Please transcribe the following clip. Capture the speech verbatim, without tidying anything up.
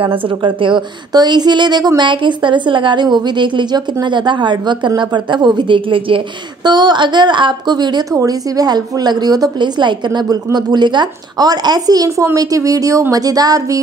लगाना शुरू करते हो। तो इसीलिए देखो मैं किस तरह से लगा रही हूँ वो भी देख लीजिए, और कितना ज़्यादा हार्डवर्क करना पड़ता है वो भी देख लीजिए। तो अगर आपको वीडियो थोड़ी सी भी हेल्पफुल लग रही हो तो प्लीज़ लाइक करना बिल्कुल मत भूलिएगा, और ऐसी इन्फॉर्मेटिव वीडियो, मज़ेदार वीडियो।